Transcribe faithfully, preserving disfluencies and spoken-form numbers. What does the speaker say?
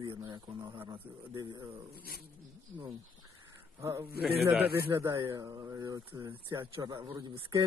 Як воно гарно див- е, ну, га- виглядає, виглядає е, от, е, ця чорна, вроді би, скеля.